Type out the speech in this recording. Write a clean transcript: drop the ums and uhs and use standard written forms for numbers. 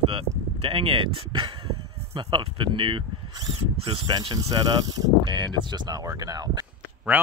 Dang it, of the new suspension setup, and it's just not working out. Round